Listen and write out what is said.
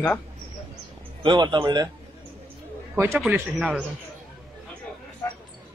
खंय व्हरता म्हणलें? खंयच्या पुलीस स्टेशनार व्हरता?